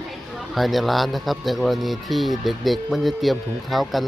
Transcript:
ภายในร้านนะครับ ในกรณีที่เด็กๆไม่ได้เตรียมถุงเท้ากัน